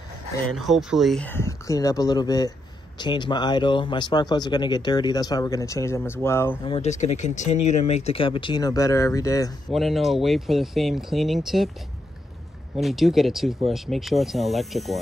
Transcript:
And hopefully clean it up a little bit, change my idle. My spark plugs are gonna get dirty. That's why we're gonna change them as well. And we're just gonna continue to make the Cappuccino better every day. Wanna know a way for the fame cleaning tip? When you do get a toothbrush, make sure it's an electric one.